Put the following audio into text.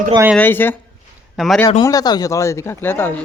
મિત્રો અહીંયા જાય છે ને મારી હાટું હું લેતા આવજો તળાજેથી કાંઈક લેતા આવજો.